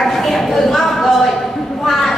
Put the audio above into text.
Nghe đúng không? Rồi. Hoa.